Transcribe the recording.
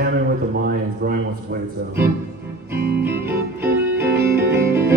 Jamming with the Mayans. Brian wants to play it so.